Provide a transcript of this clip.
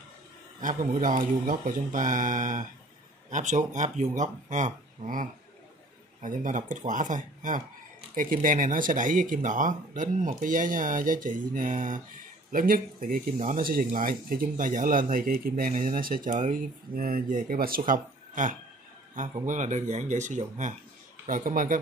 Áp cái mũi đo vuông góc và chúng ta áp xuống, áp vuông góc ha. Đó. Và chúng ta đọc kết quả thôi ha. Cây kim đen này nó sẽ đẩy cái kim đỏ đến một cái giá trị lớn nhất thì cây kim đỏ nó sẽ dừng lại. Khi chúng ta dở lên thì cây kim đen này nó sẽ trở về cái vạch số 0 ha. Cũng rất là đơn giản, dễ sử dụng ha. Rồi, cảm ơn các.